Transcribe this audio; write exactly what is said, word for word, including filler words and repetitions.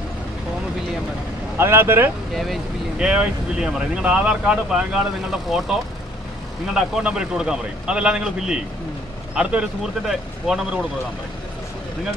Form fill ചെയ്യാൻ പറയും. അതിനകത്തൊരു K Y C fill ചെയ്യാൻ. K Y C fill ചെയ്യാൻ പറയും. നിങ്ങളുടെ ആധാർ card, pan card, നിങ്ങളുടെ ഫോട്ടോ, നിങ്ങളുടെ അക്കൗണ്ട് നമ്പർ ഇട്ട് കൊടുക്കാൻ പറയും. അതെല്ലാം നിങ്ങൾ ഫില്ല് ചെയ്യും. അടുത്തൊരു സുഹൃത്തിന്റെ ഫോൺ നമ്പർ കൂടെ കൊടുക്കാൻ പറയും. നിങ്ങൾക്ക്.